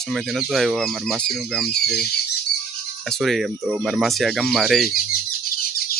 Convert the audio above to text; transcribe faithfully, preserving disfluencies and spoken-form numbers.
સમયથી નહોતો આવ્યો. આ મારા માસીનું ગામ છે, સોરી, એમ તો મારા માસી આ ગામમાં રહી.